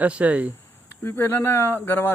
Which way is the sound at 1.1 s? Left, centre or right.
Left.